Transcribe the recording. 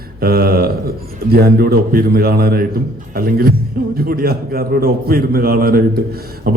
ധ്യാന്റെ കൂടെ ഒപ്പം ഇരുന്ന് കാണാനായിട്ടും അല്ലെങ്കിൽ ഒരു കൂടി ആൾക്കാരുടെ കൂടെ ഒപ്പം ഇരുന്ന് കാണാനായിട്ട്. അപ്പൊ.